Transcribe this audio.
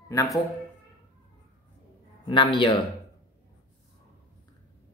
5 phút, 5 giờ.